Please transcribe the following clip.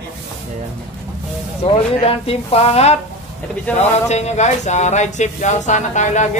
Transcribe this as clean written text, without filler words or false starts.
Ayan. Solid ang Team Pangat. Ito, Shout out sa inyo guys. Ride safe sana tayo lagi.